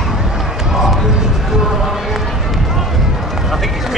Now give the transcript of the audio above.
I think it's